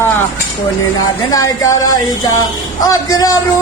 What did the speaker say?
कोणी नाद नाही करायचा. 11.